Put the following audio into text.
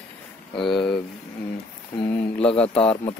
लगातार।